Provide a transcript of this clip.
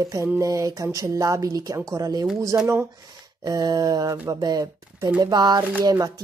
Penne cancellabili che ancora le usano, vabbè, penne varie, matite.